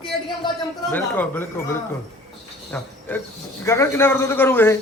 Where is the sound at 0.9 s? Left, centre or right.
Centre.